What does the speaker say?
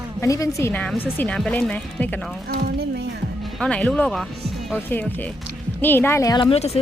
อันนี้เป็นสีน้ำซื้อสีน้ำไปเล่นไหมเล่นกับน้อง เอาได้ไหมอ่ะ เอาไหนลูกโลกเหรอ โอเค โอเค นี่ได้แล้วเราไม่รู้จะซื้อ